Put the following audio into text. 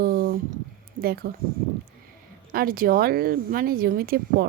দেখো, আর জল মানে জমিতে।